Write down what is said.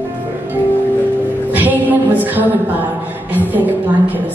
Pavement was covered by a thick blanket of